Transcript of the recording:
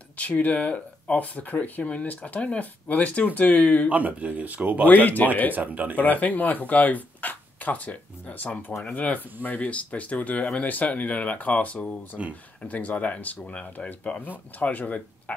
Tudor off the curriculum in this? I don't know if... Well, they still do. I remember doing it at school, but my kids haven't done it yet. But I think Michael Gove cut it at some point. I don't know if maybe they still do it. I mean, they certainly learn about castles and things like that in school nowadays, but I'm not entirely sure they